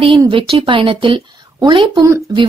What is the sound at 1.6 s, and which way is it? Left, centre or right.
Speech, right.